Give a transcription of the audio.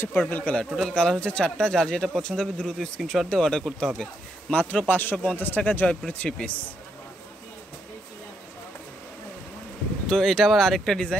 Purple colour. Total colour হচ্ছে চারটা। যার যেটা পছন্দ হবে দ্রুত স্ক্রিনশট দিয়ে অর্ডার করতে হবে। মাত্র 550 টাকা জয়পুরি থ্রি পিস। তো এটা আবার আরেকটা ডিজাইন।